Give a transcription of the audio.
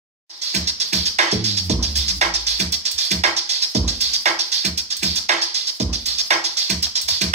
(no speech)